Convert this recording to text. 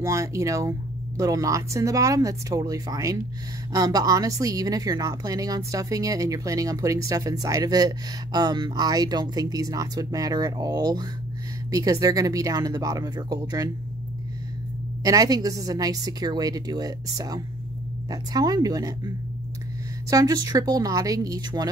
Want, you know, little knots in the bottom, that's totally fine. But honestly, even if you're not planning on stuffing it and you're planning on putting stuff inside of it, I don't think these knots would matter at all because they're going to be down in the bottom of your cauldron. And I think this is a nice secure way to do it. So that's how I'm doing it. So I'm just triple knotting each one